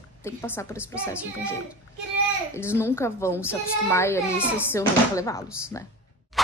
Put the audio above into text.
Tem que passar por esse processo, não tem jeito. Eles nunca vão se acostumar a ir à missa se eu nunca levá-los, né?